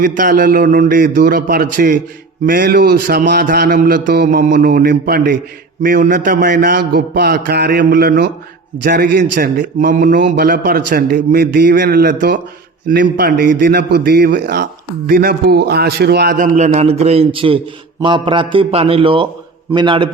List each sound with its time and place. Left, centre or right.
0.0 s a man's voice: right; by 20.1 s centre